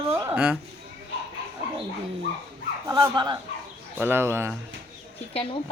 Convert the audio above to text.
Pulao pulao. Pulao. Chicken.